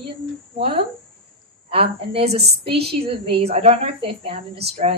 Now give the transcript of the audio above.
Worm. And there's a species of these, I don't know if they're found in Australia.